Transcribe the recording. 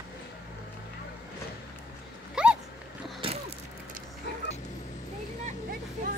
Kom.